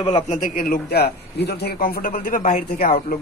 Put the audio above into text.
আপনাদেরকে লুকটা ভিতর থেকে কমফোর্টেবল দিবে, বাহির থেকে আউটলুক।